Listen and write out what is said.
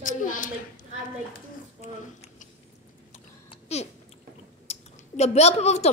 The bell pepper with the